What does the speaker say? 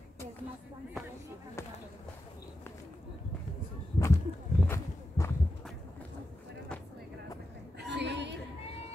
Es más cansado subir. Sí.